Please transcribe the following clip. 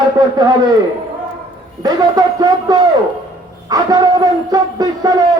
করতে হবে। বিগত 14, 18 এবং 24 সালে।